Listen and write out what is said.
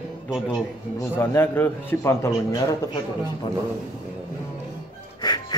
Dodo, bluza neagră și pantalonii. Arată, frate, și pantalonii.